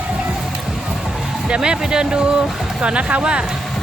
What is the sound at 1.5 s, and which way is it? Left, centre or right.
Speech, centre.